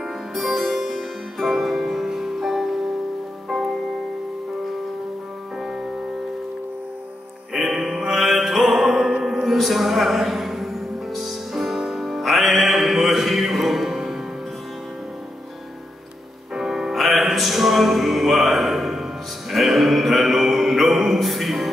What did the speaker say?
In my daughter's eyes, I am a hero. I am strong and wise, and I know no fear.